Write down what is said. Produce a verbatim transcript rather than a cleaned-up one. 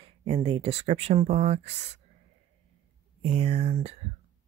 in the description box. And